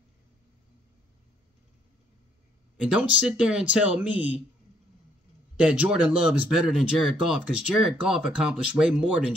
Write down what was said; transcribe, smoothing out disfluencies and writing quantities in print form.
And don't sit there and tell me that Jordan Love is better than Jared Goff, because Jared Goff accomplished way more than